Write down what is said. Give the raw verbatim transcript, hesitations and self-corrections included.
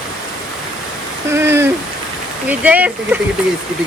ഉം. വിജയ. കിട്ടി കിട്ടി കിട്ടി കിട്ടി.